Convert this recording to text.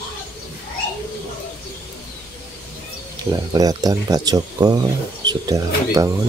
Nah, kelihatan Pak Joko sudah bangun.